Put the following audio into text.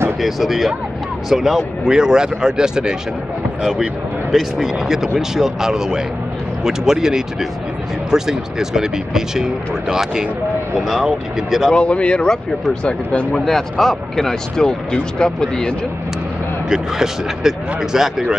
Okay, so now we're at our destination. We basically get the windshield out of the way. What do you need to do? First thing is going to be beaching or docking. Well, now you can get up. Well, let me interrupt here for a second then. When that's up, can I still do stuff with the engine? Good question. Exactly right.